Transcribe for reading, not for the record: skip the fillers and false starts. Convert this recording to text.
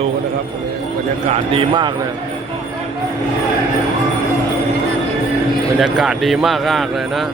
ดูกันนะครับวันนี้บรรยากาศดีมากเลย บรรยากาศดีมากมากเลยนะ